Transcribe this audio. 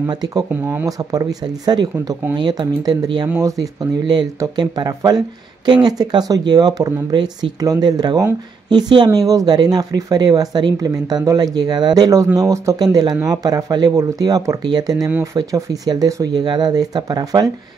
Como vamos a poder visualizar, y junto con ello también tendríamos disponible el token Parafal, que en este caso lleva por nombre Ciclón del Dragón. Y sí amigos, Garena Free Fire va a estar implementando la llegada de los nuevos tokens de la nueva Parafal evolutiva, porque ya tenemos fecha oficial de su llegada de esta Parafal.